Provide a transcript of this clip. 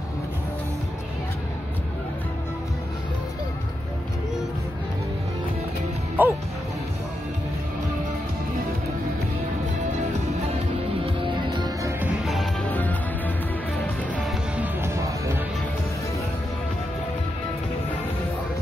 Oh!